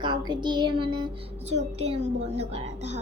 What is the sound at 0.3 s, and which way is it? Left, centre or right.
Speech, centre.